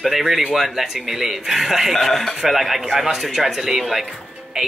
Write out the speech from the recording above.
But they really weren't letting me leave. Like, I must have tried to leave like